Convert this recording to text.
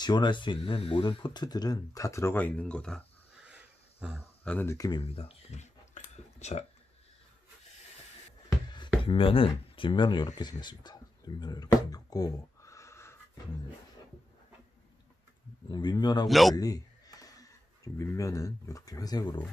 지원할 수 있는 모든 포트들은 다 들어가 있는 거다 라는 느낌입니다. 자, 뒷면은 이렇게 생겼습니다. 뒷면은 이렇게 생겼고, 윗면하고 달리 좀 밑면은 이렇게 회색으로.